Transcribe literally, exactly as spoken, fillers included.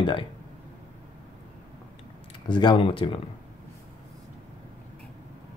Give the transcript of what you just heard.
מדי. אז גם לא מתאים לנו.